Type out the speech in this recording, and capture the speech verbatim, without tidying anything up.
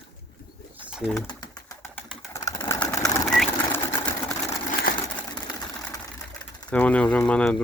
Всі. Це вони вже в мене.